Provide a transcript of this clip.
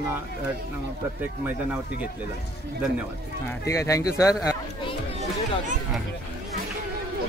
प्रत्येक मैदानावरती घेतलेला आहे. धन्यवाद. हां, ठीक आहे, thank you sir.